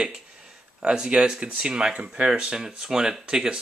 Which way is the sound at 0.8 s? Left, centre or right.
Centre.